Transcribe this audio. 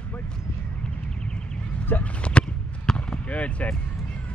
Set. Good, safe.